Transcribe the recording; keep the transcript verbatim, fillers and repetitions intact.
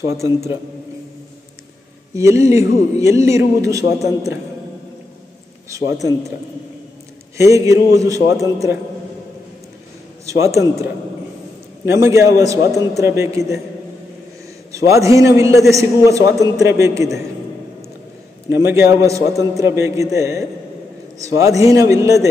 ಸ್ವಾತಂತ್ರ್ಯ ಎಲ್ಲಿಹು ಎಲ್ಲಿರುವುದು ಸ್ವಾತಂತ್ರ್ಯ? ಸ್ವಾತಂತ್ರ್ಯ ಹೇಗಿರುವುದು ಸ್ವಾತಂತ್ರ್ಯ? ಸ್ವಾತಂತ್ರ್ಯ ನಮಗೆ ಯಾವ ಸ್ವಾತಂತ್ರ್ಯ ಬೇಕಿದೆ? ಸ್ವಾಧೀನವಿಲ್ಲದೆ ಸಿಗುವ ಸ್ವಾತಂತ್ರ್ಯ ಬೇಕಿದೆ. ನಮಗೆ ಯಾವ ಸ್ವಾತಂತ್ರ್ಯ ಬೇಕಿದೆ? ಸ್ವಾಧೀನವಿಲ್ಲದೆ.